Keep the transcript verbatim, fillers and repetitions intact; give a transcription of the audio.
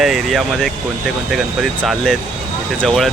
या एरियामध्ये कोणते कोणते गणपती चालले आहेत, इथे जवळच.